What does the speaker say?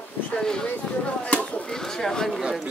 Müşteri ne istiyorlar? Ayasofya'yı dışarıdan görelim.